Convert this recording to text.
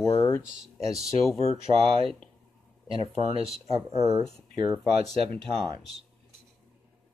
Words, as silver tried in a furnace of earth, purified seven times.